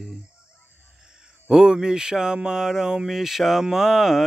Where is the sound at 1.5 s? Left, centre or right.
Centre.